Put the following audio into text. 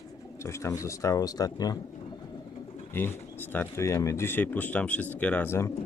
Coś tam zostało ostatnio. I startujemy. Dzisiaj puszczam wszystkie razem.